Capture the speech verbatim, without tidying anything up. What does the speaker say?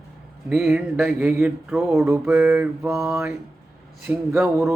நீண்ட எயிற்றோடு பேழ்வாய் சிங்க உரு.